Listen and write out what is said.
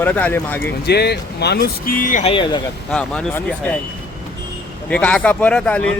परत आले मागे. म्हणजे माणुसकी आहे या जगात. हा, माणुसकी आहे. हे काका परत आले.